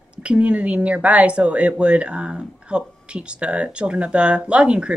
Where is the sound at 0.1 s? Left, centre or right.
Right.